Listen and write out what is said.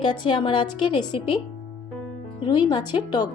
গেছে আমার আজকের রেসিপি রুই মাছের টক।